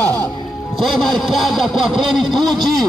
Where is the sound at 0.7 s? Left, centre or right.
Centre.